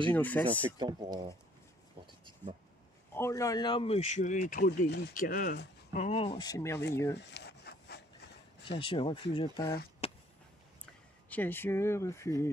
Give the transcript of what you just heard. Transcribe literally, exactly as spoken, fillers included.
Nos fesses. Désinfectant pour, euh, pour tes petites mains. Oh là là, monsieur est trop délicat. Oh, c'est merveilleux. Ça se refuse pas. Ça se refuse.